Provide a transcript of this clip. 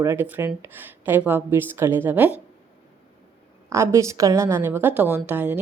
ಕೂಡ different type of ಬೀಡ್ಸ್ಗಳಿದ್ದಾವೆ. ಆ ಬೀಡ್ಸ್ಗಳನ್ನ ನಾನಿವಾಗ ತೊಗೊತಾ ಇದ್ದೀನಿ.